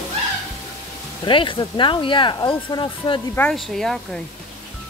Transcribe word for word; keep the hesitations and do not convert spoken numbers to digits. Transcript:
Regent het nou? Ja, oh, vanaf uh, die buizen. Ja, oké.